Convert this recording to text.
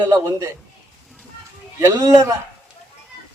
ಎಲ್ಲ ಒಂದೇ, ಎಲ್ಲರ.